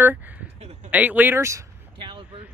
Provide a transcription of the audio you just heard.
8 liters? Caliper.